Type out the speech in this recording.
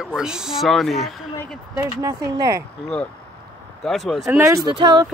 It was sunny. See, now it's acting like there's nothing there. Look, that's what it's supposed to be looking like. And there's the telephone.